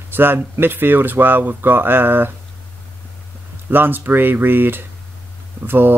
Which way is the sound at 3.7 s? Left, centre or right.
Right.